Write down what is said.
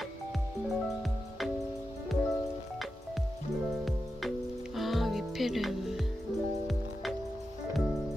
아, 위페르.